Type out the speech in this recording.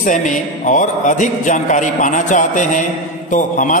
विषय में और अधिक जानकारी पाना चाहते हैं तो हमारे।